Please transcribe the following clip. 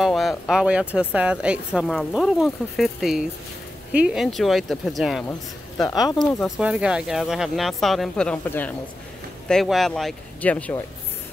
All the way up to a size 8, so my little one could fit these. He enjoyed the pajamas. The other ones, I swear to God, guys, I have not saw them put on pajamas. They wear like gym shorts.